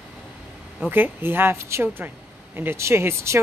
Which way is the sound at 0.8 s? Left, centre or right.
Right.